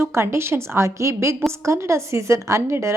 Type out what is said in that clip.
Conditions hockey big boss Kannada season 12ರ.